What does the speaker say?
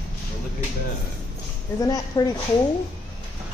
Well, look at that. Isn't that pretty cool?